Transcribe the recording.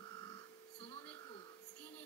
その猫を付け根。